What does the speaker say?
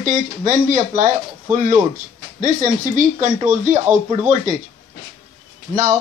Voltage when we apply full loads. This MCB controls the output voltage. Now